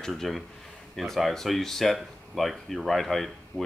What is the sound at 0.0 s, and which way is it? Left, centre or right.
Speech, centre.